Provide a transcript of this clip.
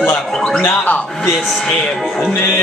Level, not this area.